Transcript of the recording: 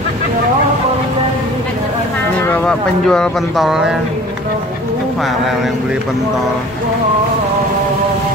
Ini bapak penjual pentolnya. Farel yang beli pentol.